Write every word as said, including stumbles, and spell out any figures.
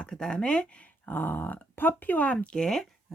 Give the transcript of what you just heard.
그 다음에 어, puppy와 함께.